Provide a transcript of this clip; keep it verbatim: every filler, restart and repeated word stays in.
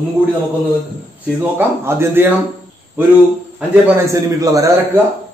ഒന്നും കൂടി നമുക്കൊന്ന് ചെയ്തു നോക്കാം. ആദ്യം എന്ത് ചെയ്യണം? ഒരു അഞ്ചേ പോയിന്റ് അഞ്ച് സെന്റിമീറ്റർ വര വരക്കുക.